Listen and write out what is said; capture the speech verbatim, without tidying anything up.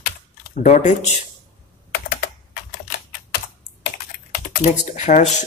dot h. Next hash.